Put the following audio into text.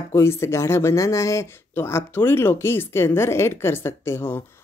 आपको इसे गाढ़ा बनाना है तो आप थोड़ी लौकी इसके अंदर ऐड कर सकते हो।